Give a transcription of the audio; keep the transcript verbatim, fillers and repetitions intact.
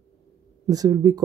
This will be